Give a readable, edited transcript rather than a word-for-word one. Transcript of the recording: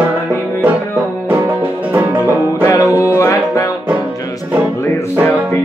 Honeymoon home below that old white mountain, just a little southeast.